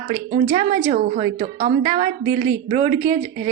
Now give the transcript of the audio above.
આપણે ઊંઝામાં જવું હોય તો અમદાવાદ દિલ્હી બ્રોડગેજ.